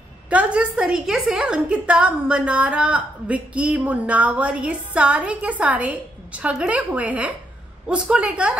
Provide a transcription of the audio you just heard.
कल जिस तरीके से अंकिता, मनारा, विक्की, मुनावर ये सारे के सारे झगड़े हुए हैं, उसको लेकर।